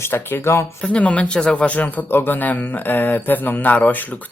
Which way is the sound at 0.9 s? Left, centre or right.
Left.